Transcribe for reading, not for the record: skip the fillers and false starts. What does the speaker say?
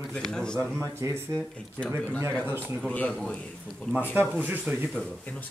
Το ελληνικό πρωτάθλημα και ήρθε και βλέπει μια κατάσταση στο ελληνικό πρωτάθλημα. Με αυτά που ζει στο γήπεδο.